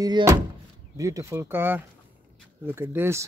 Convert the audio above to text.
Beautiful car. Look at this.